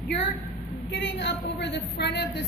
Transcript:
You're getting up over the front of the